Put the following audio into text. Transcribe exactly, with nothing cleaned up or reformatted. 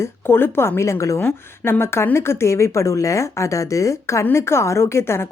கொழுப்பு அமிலங்களும் நம்ம கண்ணுக்கு தேவைப்படும்ல, அதாவது கண்ணுக்கு ஆரோக்கியம் தர.